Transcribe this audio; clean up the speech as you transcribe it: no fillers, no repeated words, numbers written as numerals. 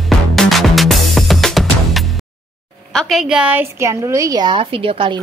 Oke guys, sekian dulu ya video kali.